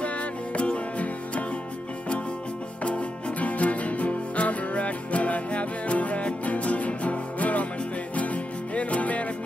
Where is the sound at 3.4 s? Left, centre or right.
Left.